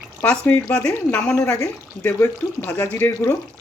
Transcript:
5 minute বাদে নামানোর আগে দেবো একটু ভাজা জিরের গুঁড়ো।